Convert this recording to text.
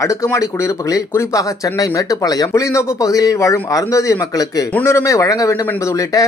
அடுக்குமாடி குடியிருப்புகளில் குறிப்பாக சென்னை மேட்டுப்பாளையம் புளியந்தோப்பு பகுதியில் வாழும் அருந்ததியர் மக்களுக்கு முன்னுரிமை வழங்க வேண்டும் என்பது உள்ளிட்ட